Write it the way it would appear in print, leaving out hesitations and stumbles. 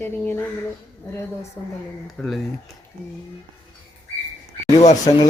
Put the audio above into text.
ഇങ്ങനെ നമ്മൾ ഓരോ ദിവസവും തള്ളി നീക്കി. തള്ളി നീക്കി. ഈ വർഷങ്ങൾ.